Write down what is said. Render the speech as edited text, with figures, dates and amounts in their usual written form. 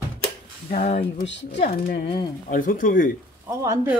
야, 이거 쉽지 않네. 아니, 손톱이. 안 돼요.